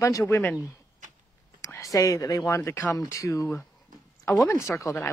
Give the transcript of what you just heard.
Bunch of women say that they wanted to come to a women's circle that I